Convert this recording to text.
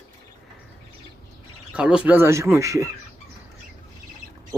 Carlos biraz acıkmış.